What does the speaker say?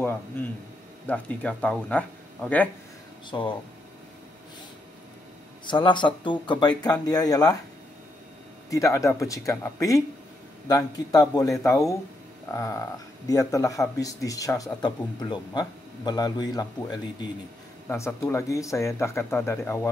Dah 3 tahun lah. Okay. So salah satu kebaikan dia ialah tidak ada percikan api dan kita boleh tahu dia telah habis discharge ataupun belum melalui lampu LED ni. Dan satu lagi, saya dah kata dari awal.